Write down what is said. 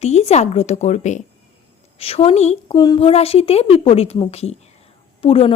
জাগ্রত করবে। শনি কুম্ভ রাশিতে বিপরীতমুখী। পুরনো।